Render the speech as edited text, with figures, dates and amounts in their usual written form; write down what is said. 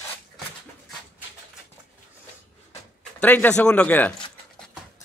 30 segundos queda.